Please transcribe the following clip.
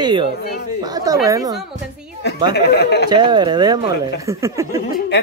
Sí. Va, está bueno. Somos sencillitos. Va, chévere, démosle.